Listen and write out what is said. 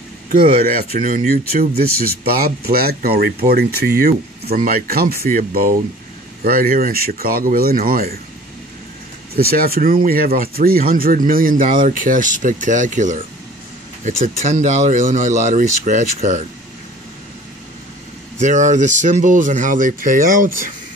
Good afternoon, YouTube. This is Bob Plachno reporting to you from my comfy abode right here in Chicago, Illinois. This afternoon we have a $300 million cash spectacular. It's a $10 Illinois Lottery scratch card. There are the symbols and how they pay out.